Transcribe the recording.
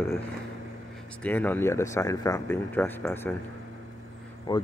Stand on the other side without being trespassing. Or